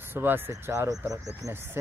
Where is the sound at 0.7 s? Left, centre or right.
Right.